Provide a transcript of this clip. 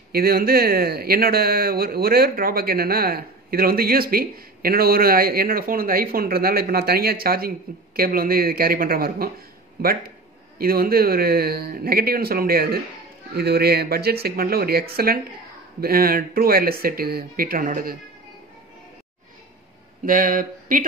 இது வந்து என்னோட ஒரே ஒரு ட்ராபேக் என்னென்னா, இதில் வந்து யூஎஸ்பி, என்னோடய ஃபோன் வந்து ஐஃபோன்றதுனால இப்போ நான் தனியாக சார்ஜிங் கேபிள் வந்து கேரி பண்ணுற மாதிரி இருக்கும். பட் இது வந்து ஒரு நெகட்டிவ்னு சொல்ல முடியாது. இது ஒரு பட்ஜெட் செக்மெண்ட்டில் ஒரு excellent true wireless set இது பீட்ரானோடது. இந்த.